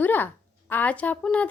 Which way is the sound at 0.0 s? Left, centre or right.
Centre.